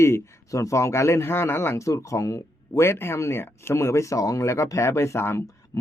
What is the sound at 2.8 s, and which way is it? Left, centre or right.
Speech, left.